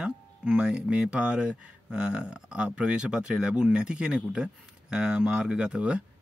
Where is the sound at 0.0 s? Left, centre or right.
Centre.